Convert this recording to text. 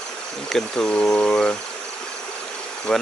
Cần thủ.